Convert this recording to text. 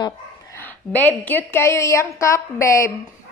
Babe, cute kayo iyang cup, babe.